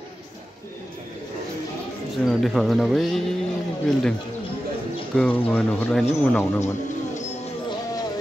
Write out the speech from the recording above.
जोंना डिपार्टमेन्टआ बै बिल्डिं गोमो नुहुरनायनि उनावनोमोन।